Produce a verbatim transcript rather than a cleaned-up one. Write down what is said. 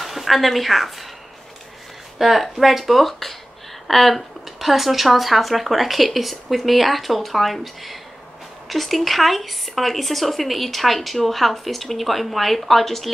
And then we have the red book, um, personal child's health record. I keep this with me at all times, just in case. Like, it's the sort of thing that you take to your health visitor when you got in weight. I just